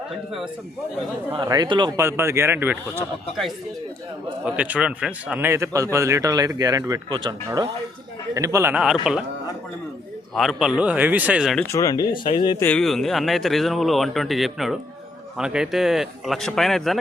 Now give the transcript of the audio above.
25 వస్తుంది. రైతులు ఒక 10 10 గ్యారంటీ పెట్టుకోవచ్చు. పక్కా ఇస్తాం. ఓకే, చూడండి ఫ్రెండ్స్, అన్నయ్య అయితే 10 10 లీటర్లు అయితే గ్యారంటీ పెట్టుకోవచ్చు అంటున్నాడు. ఎన్ని పళ్ళు అన్న? ఆరు పళ్ళ? ఆరు పళ్ళు. హెవీ సైజ్ అండి. చూడండి, సైజ్ అయితే హెవీ ఉంది. అన్న అయితే రీజనబుల్ 120 చెప్పినాడు. మనకైతే లక్ష పైన అవుతుందన్న.